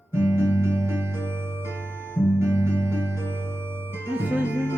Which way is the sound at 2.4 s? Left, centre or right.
Right.